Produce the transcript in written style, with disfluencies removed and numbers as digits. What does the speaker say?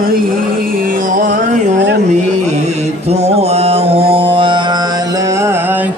يحيي ويميت وهو على.